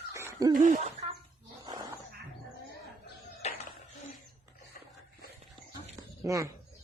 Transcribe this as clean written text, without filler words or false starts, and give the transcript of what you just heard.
เนี่ย